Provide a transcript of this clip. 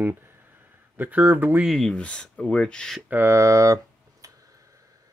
The curved leaves, which